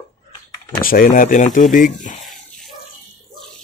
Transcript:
Basahin natin ang tubig.